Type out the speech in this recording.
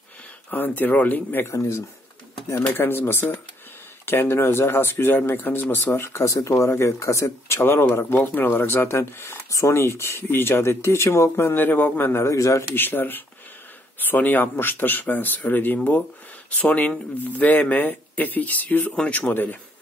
Anti-rolling mekanizm. Yani mekanizması kendine özel has güzel mekanizması var. Kaset olarak, evet, kaset çalar olarak, Walkman olarak zaten Sony ilk icat ettiği için Walkman'lerde güzel işler Sony yapmıştır. Ben söylediğim bu. Sony'nin VM FX113 modeli.